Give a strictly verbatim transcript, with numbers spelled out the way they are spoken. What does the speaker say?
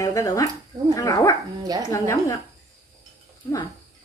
Ta tưởng á. Đúng rồi. Ăn lẩu á. Ừ, dạ, gần giống vậy. Đúng rồi.